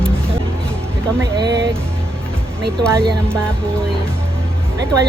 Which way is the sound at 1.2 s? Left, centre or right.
Centre.